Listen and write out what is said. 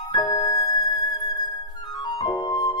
(no speech)